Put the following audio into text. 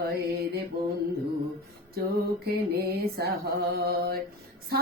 রে বন্ধু, চোখে নেশা হয়।